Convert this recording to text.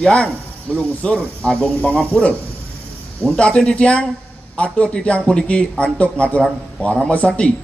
Tiang nglungsur agung pangampura. Untatin titiang, atur titiang puniki antuk ngaturang parama santi.